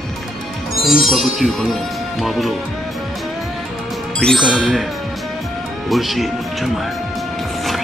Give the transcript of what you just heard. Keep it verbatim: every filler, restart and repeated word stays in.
本格中華の麻婆豆腐、ピリ辛でね、美味しい。めっちゃうまい。